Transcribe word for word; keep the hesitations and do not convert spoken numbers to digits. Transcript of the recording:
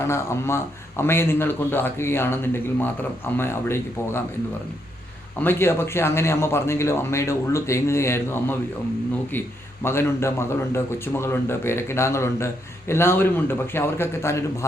അമ്മ അമ്മയെ നിങ്ങൾ കൊണ്ട് ആക്കുകയാണെന്നുണ്ടെങ്കിൽ മാത്രം അമ്മ അവിടേക്ക് പോകാം എന്ന് പറഞ്ഞു. അമ്മയ്ക്ക് പക്ഷേ അങ്ങനെ അമ്മ പറഞ്ഞെങ്കിലും അമ്മയുടെ ഉള്ളു തേങ്ങുകയായിരുന്നു. അമ്മ നോക്കി, മകനുണ്ട്, മകളുണ്ട്, കൊച്ചുമകളുണ്ട്, പേരക്കിടാങ്ങളുണ്ട്, എല്ലാവരുമുണ്ട്. പക്ഷേ അവർക്കൊക്കെ താനൊരു.